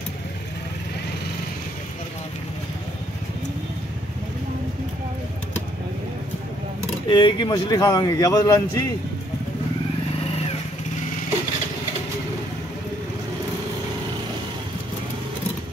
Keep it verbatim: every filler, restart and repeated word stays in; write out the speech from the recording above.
एक ही मछली खावांगे क्या बस लंच ही।